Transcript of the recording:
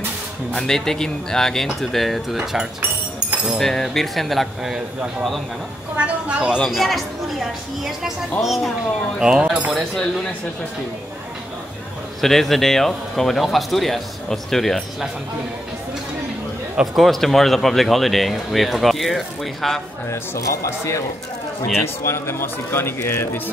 And they take it again to the church. The Virgen de la Covadonga, ¿no? Covadonga. Covadonga, hoy es el día de Asturias y es la Santina. Oh. Oh, Claro, por eso el lunes es festivo. Today's the day of Covadonga? Of Asturias. Asturias. La Santina. Of course, tomorrow is a public holiday. We forgot. Here we have Somao Pasiego, which is one of the most iconic.